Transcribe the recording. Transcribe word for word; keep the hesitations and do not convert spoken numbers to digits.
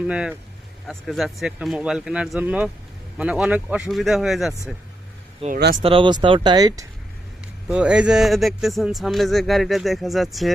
আজকে যাচ্ছি একটা মোবাইল কেনার জন্য, মানে অনেক অসুবিধা হয়ে যাচ্ছে। তো রাস্তার অবস্থাও টাইট। তো এই যে দেখতেছেন সামনে যে গাড়িটা দেখা যাচ্ছে।